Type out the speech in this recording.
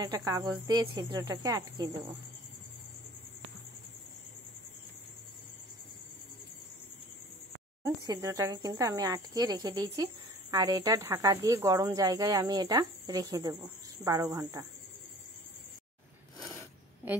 একটা কাগজ দিয়ে ছিদ্রটাকে আটকে দেব। ছিদ্রটাকে কিন্তু আমি আটকে রেখে দিয়েছি। আর এটা ঢাকা দিয়ে গরম জায়গায় আমি এটা রেখে দেব 12 ঘন্টা। এই।